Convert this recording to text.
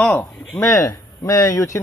แม่อยู่ที่